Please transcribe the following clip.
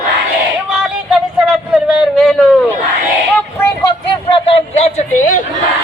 ఇవ్వాలి. కనీస వేతనం 26,000. సుప్రీంకోర్టు తీర్పు ప్రకారం గ్రాట్యుటీ.